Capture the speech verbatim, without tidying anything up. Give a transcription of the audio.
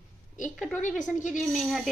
एक कटोरी बेसन के लिए मैं यहाँ।